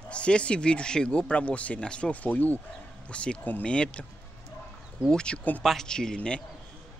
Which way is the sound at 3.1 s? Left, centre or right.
Left.